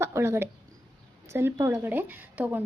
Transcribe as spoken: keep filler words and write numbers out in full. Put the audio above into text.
ಒಳಗಡೆ ಸ್ವಲ್ಪ ಒಳಗಡೆ ತೊಗೊಂಡು.